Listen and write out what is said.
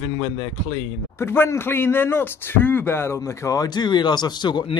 Even when they're clean. But when clean, they're not too bad on the car. I do realise I've still got